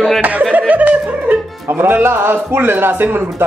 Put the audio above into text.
அப்புறம் எல்லாம் ஸ்கூல்ல எதனா அசைன்மெண்ட் கொடுத்தா.